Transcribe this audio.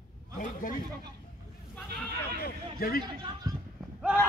Jerry. Jerry.